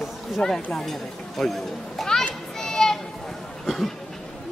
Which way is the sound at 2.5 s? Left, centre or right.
Centre.